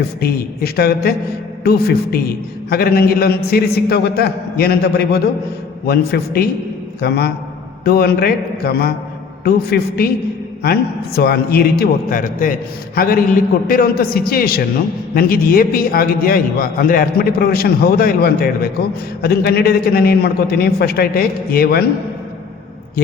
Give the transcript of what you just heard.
50 ಎಷ್ಟಾಗುತ್ತೆ? 250. ಹಾಗಾದರೆ ನನಗೆ ಇಲ್ಲೊಂದು ಸೀರೀಸ್ ಸಿಗ್ತಾ ಹೋಗುತ್ತಾ? ಏನಂತ ಬರಿಬೋದು? 150 comma 200 comma 250 and so on, ಈ ರೀತಿ ಹೋಗ್ತಾ ಇರುತ್ತೆ. ಹಾಗಾದ್ರೆ ಇಲ್ಲಿ ಕೊಟ್ಟಿರೋಂಥ ಸಿಚುಯೇಷನ್ನು ನನಗಿದು AP ಆಗಿದೆಯಾ ಇಲ್ವಾ, ಅಂದರೆ ಅರ್ಥಮೆಟಿಕ್ ಪ್ರೋಗ್ರೆಷನ್ ಹೌದಾ ಇಲ್ವಾ ಅಂತ ಹೇಳಬೇಕು. ಅದನ್ನು ಕಂಡುಹಿಡಿಯೋದಕ್ಕೆ ನಾನು ಏನು ಮಾಡ್ಕೋತೀನಿ? First I take a1.